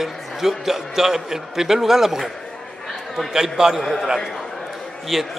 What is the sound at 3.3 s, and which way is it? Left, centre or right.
Speech, centre.